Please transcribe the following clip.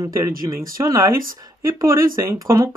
Interdimensionais e, por exemplo, como